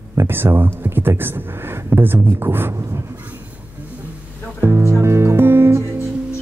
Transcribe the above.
Napisała taki tekst. Bez uników. Dobra, chciałam tylko powiedzieć,